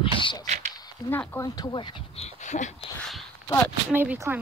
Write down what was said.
Shit, it's not going to work. But maybe climb.